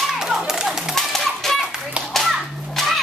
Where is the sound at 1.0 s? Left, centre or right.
Centre.